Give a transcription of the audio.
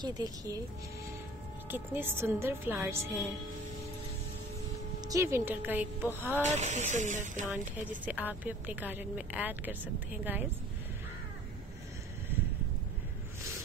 ये देखिए कितने सुंदर फ्लावर्स हैं। ये विंटर का एक बहुत ही सुंदर प्लांट है जिसे आप भी अपने गार्डन में ऐड कर सकते हैं गाइस।